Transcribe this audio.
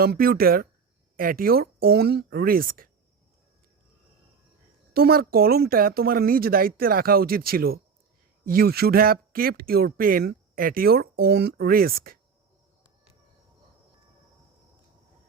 Computer at your own risk. তোমার কলমটা তোমার নিজ দায়িত্বে রাখা উচিত ছিল। You should have kept your pen at your own risk.